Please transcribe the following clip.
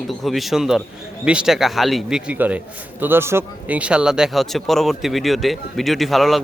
কিন্তু খুবই সুন্দর, 20 টাকা হালি বিক্রি করে। তো দর্শক, ইনশাল্লাহ দেখা হচ্ছে পরবর্তী ভিডিওতে। ভিডিওটি ভালো লাগলে।